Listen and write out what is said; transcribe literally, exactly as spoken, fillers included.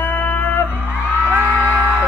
บ